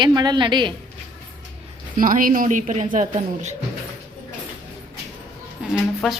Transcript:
ಏನು ಮಾಡಲ್ಲ ನಡಿ. ನಾಯಿ ನೋಡಿ ಈ ಪರಿ ಅನ್ಸತ್ತ ನೋಡ್ರಿ. ಫಸ್ಟ್.